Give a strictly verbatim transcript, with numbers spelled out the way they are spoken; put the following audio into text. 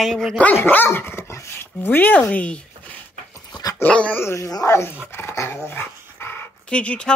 Really? Did you tell?